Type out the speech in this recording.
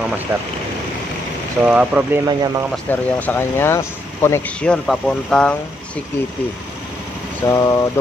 Master. So ang problema niya mga master yung sa kanyang connection papuntang CKP. So